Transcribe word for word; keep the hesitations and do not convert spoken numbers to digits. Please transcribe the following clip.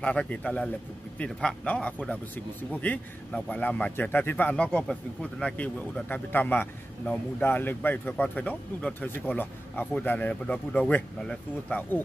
ลาทเกตาลาเลปุปิติพะเนาะအခုဒါပစီဘူးစီဘကီနော်ပါလာမာချတာတိဖာနော်ကောပစီခုတနာကေဝဥဒတာပိတမနော်မူဒါလက်ဘိုင်ထွကောထွတော့ဒူတော့ထွစီကောလောအခုဒါလေပဒပူတော့ဝဲနော်လေသူတာအို။